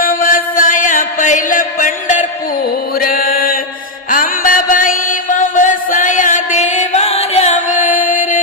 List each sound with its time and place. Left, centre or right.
0.0 s music: left
3.0 s mantra: left
4.1 s music: left